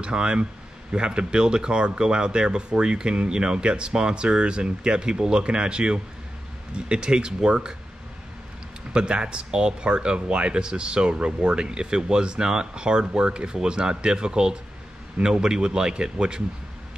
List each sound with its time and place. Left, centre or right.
0.0 s speech: right
8.9 s speech: right